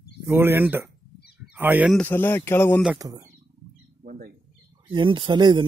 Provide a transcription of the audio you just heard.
7 8, ಆ 8 ಸಲ ಕೆಳಗೆ ಒಂದಾಗ್ತದೆ. 8 ಸಲ ಇದೆ.